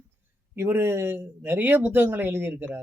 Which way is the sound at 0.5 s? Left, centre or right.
Right.